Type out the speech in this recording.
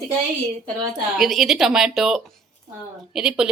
తర్వాత ఇది టమాటో, ఇది.